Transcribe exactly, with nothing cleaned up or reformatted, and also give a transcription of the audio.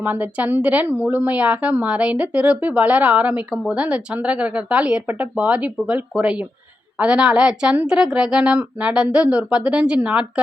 அந்த சந்திரன் முழுமையாக மறைந்து திருப்பி வளர ஆரம்பிக்கும் போது அந்த சந்திர கிரகணத்தால் ஏற்பட்ட பாதிப்புகள் குறையும். அதனால் சந்திர கிரகணம் நடந்து அந்த ஒரு பதினஞ்சு நாட்கள்.